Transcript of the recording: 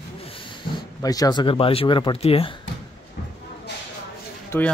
By chance अगर बारिश वगैरह पड़ती है तो यहाँ।